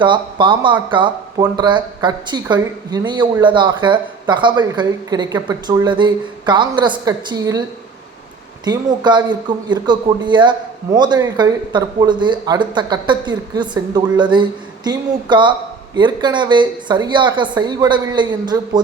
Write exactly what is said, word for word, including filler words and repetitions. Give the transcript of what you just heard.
பாமக போன்ற கட்சிகள் இணைய உள்ளதாக தகவல்கள் கிடைக்கப்பெற்றுள்ளது. காங்கிரஸ் கட்சியில் திமுகவிற்கும் இருக்கக்கூடிய மோதல்கள் தற்பொழுது அடுத்த கட்டத்திற்கு சென்றுள்ளது. திமுக ஏற்கனவே சரியாக செயல்படவில்லை என்று.